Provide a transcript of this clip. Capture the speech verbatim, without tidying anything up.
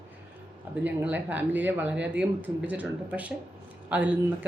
അത് ഞങ്ങളെ ഫാമിലിയെ വളരെയധികം ബുദ്ധിമുട്ടിച്ചിട്ടുണ്ട്. പക്ഷേ അതിൽ നിന്നൊക്കെ.